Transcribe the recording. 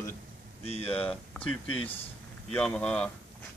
The two-piece Yamaha.